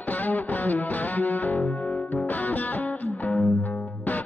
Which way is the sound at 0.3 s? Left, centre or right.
Left.